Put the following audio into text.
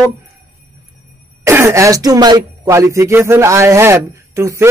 As to my qualification, I have to say.